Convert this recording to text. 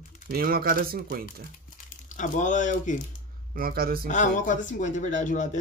Vem uma a cada 50. A bola é o quê? Uma a cada 50. Ah, uma a cada 50, é verdade. Eu até.